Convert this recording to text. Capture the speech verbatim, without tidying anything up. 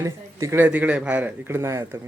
तिकडे तिकडे बाहेर आहे, इकडे नाही आता मी.